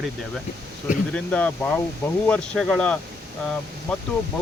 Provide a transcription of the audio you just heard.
ಮಾಡಿದ್ದೇವೆ. ಸೊ ಇದರಿಂದ ಬಹು ವರ್ಷಗಳ ಮತ್ತು.